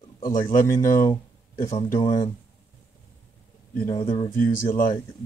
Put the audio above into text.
Like, let me know if I'm doing, you know, the reviews you like.